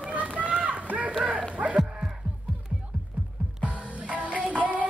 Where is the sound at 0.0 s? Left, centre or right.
Right.